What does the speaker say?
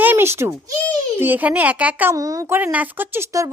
এই মিষ্টু, তুই এখানে একা একা উম করে নাচ করছিস, তোর।